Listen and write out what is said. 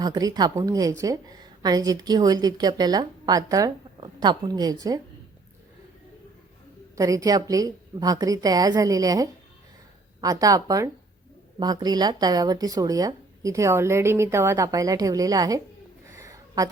भाकरी थापून घ्यायचे आणि जितकी होईल तितकी आपल्याला पातळ थापून घ्यायचे. तर इथे आपली भाकरी तयार झालेली आहे. आता आपण भाकरीला तव्यावरती सोडूया. इथे ऑलरेडी मी तवा तापायला ठेवलेला आहे. आता.